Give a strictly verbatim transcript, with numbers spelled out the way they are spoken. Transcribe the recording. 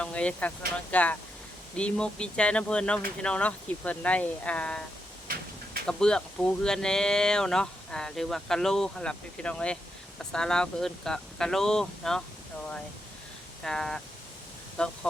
น้องเอ้ยทางสนวนกะ ดีมกดีใจน้ำเพิ่นเนาะพี่น้องเนาะที่เพิ่นได้อ่า กระเบื้องปูเฮือนแล้วเนาะอ่าหรือว่ากะโหลหั่นล่ะพี่น้องเอ้ยภาษาลาวก็เอิ้นกะกะโหลเนาะโดย กะ ก็ขอ